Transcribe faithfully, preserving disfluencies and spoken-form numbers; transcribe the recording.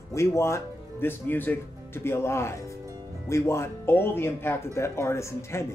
We want this music to be alive. We want all the impact that that artist intended.